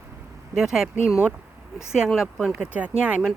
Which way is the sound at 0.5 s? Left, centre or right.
Centre.